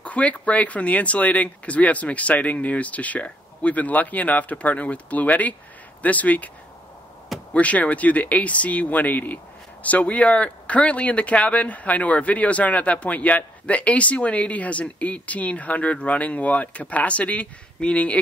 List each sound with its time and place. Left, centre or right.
0.0 s speech: left
7.5 s speech: left